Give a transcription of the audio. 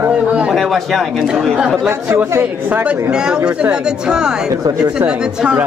When I was young, I can do it. But like she was saying, exactly. But now it's another time. That's what you were saying. It's another time.